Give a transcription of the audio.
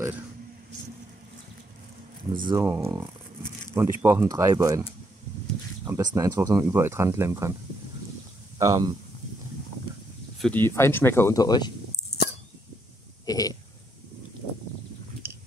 So. Und ich brauche ein Dreibein. Am besten eins, was man überall dran klemmen kann. Für die Feinschmecker unter euch.